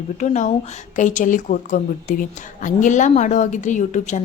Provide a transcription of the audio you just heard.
ಹೇಳ್ಬಿಟ್ಟು ನಾವು ಕೈ ಚೆಲ್ಲಿ ಕೂತ್ಕೊಂಡ್ಬಿಡ್ತೀವಿ. ಹಂಗೆಲ್ಲ ಮಾಡೋ ಹಾಗಿದ್ರೆ ಯೂಟ್ಯೂಬ್ ಚಾನಲ್.